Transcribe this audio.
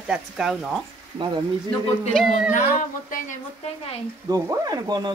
た使うの？まだ水入れ残ってるもんな。もったいないもったいない。どこやねんこの。